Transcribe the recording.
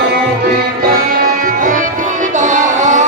(no speech)